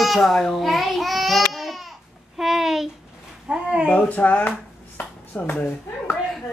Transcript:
Tie on. Hey. Hey. Hey. Bow tie Sunday.